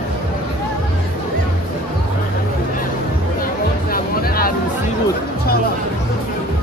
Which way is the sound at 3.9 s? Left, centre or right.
Left.